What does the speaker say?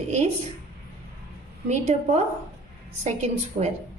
Is meter per second square.